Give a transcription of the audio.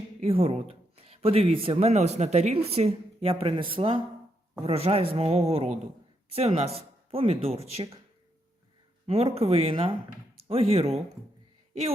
І город. Подивіться, в мене ось на тарілці я принесла врожай з мого городу. Це у нас помідорчик, морквина, огірок. І